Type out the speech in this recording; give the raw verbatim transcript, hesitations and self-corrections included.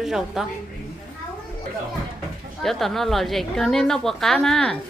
Rau to. Cho tao nó lò dậy cho nên nó bỏ cá nè.